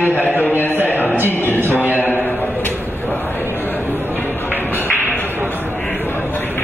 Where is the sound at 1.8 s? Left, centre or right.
Right.